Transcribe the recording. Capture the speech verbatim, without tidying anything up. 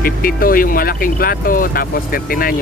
fifty-two yung malaking plato, tapos thirty-nine.